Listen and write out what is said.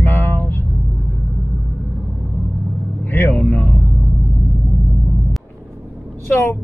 Miles? Hell no. So,